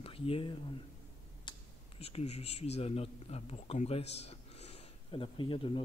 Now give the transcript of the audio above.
Prière, puisque je suis à Bourg-en-Bresse, à la prière de